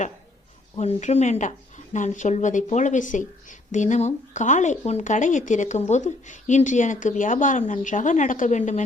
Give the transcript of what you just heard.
ஒன்றும் வேண்டாம், நான் சொல்வதைப் போலவே செய். தினமும் காலை உன் கடையை திறக்கும் போது இன்று எனக்கு வியாபாரம் நன்றாக நடக்க வேண்டும்.